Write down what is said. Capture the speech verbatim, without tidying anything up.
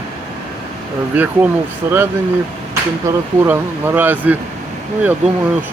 В якому всередині температура наразі, ну, я думаю, що.